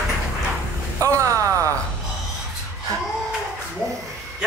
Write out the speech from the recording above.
Oma!